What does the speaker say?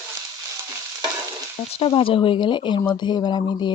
পেঁয়াজটা ভাজা হয়ে গেলে এর মধ্যে এবার আমি দিয়ে